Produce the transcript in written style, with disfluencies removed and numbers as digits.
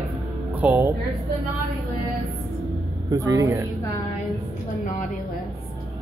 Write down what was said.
Cole. There's the naughty list. Who's reading it? You guys, the naughty list.